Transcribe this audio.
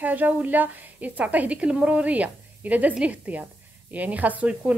حاجة ولا تعطيه ديك المرورية الا داز ليه الطياب، يعني خاصو يكون.